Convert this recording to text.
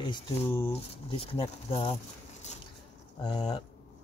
Is to disconnect the